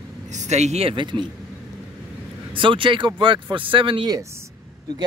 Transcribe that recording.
Stay here with me. So Jacob worked for 7 years to get